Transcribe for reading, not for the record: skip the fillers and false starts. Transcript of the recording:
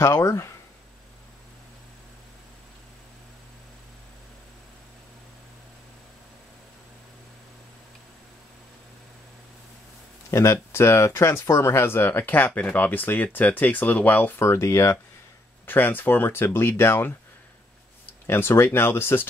Power. And that transformer has a cap in it, obviously. It takes a little while for the transformer to bleed down. And so right now the system